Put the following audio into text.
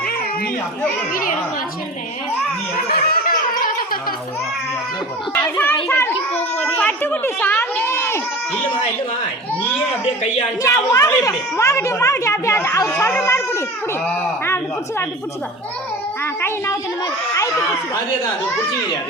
நீ அப்படியே உட்காரு. நீ அப்படியே உட்காரு. அவ்வளவுதான். நீ அப்படியே உட்காரு. பட்டுக்குட்டி சாமி. இல்லம்மா இல்லம்மா, நீயே அப்படியே கையை அடிச்சா அவன் தலை எப்படி? மோகட்டி மோகட்டி, அப்படியே அவர் சொல்ற மாதிரி புடி புடி. அப்படி பிடிச்சிக்கோ, அப்படி பிடிச்சிக்கோ. கையை நவுத்துன மாதிரி ஐத்து பிடிச்சிக்கோ. அதேதான், அது பிடிச்சிங்க.